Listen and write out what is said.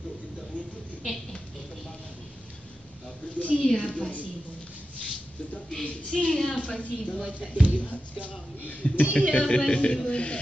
Siapa si botak? Siapa si botak? Siapa si botak?